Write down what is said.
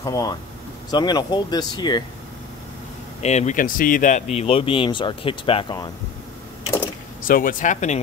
Come on. So I'm going to hold this here, and we can see that the low beams are kicked back on. So what's happening